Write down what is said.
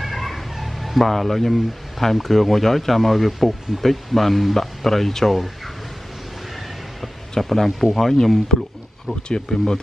បាទឥឡូវខ្ញុំថែមគ្រឿងរួចហើយចាំឲ្យវាពុះបន្តិចបានដាក់ត្រីចូលចាប់ផ្ដើមពុះហើយខ្ញុំភ្លក់រសជាតិវាមើល។